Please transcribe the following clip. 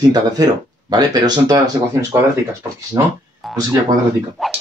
Distinta de cero, ¿vale? Pero son todas las ecuaciones cuadráticas, porque si no, no sería cuadrática.